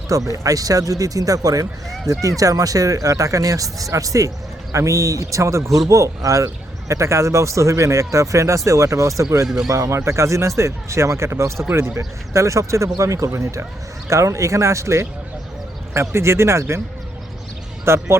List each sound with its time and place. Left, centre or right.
0.1 s a man's voice: right
13.3 s a man's voice: right
17.8 s speech: right